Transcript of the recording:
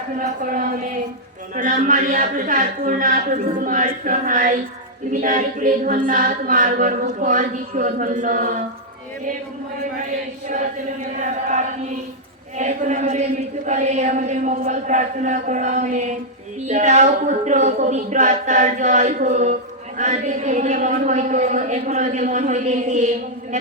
প্রার্থনা করো। আমেন। প্রণাম মারিয়া, প্রসাদ পূর্ণা, প্রভু তোমার সহায়, তুমি নারীকুলে ধন্যা, তোমার গর্ভফল যিশু ধন্য। হে পুণ্যময়ী মারিয়া, ঈশ্বরের জননী, আমরা পাপী, এখন আমাদের মৃত্যুকালে আমাদের মঙ্গল প্রার্থনা করো। আমেন। পিতা ও পুত্র ও পবিত্র আত্মার জয় হোক, আদিতে যেমন হইত, এখনো যেমন হইতেছে।